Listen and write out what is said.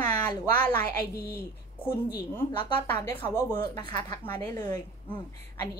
มาหรือว่า Line ID คุณหญิง แล้วก็ตามด้วยคำว่า work นะคะ ทักมาได้เลย อันนี้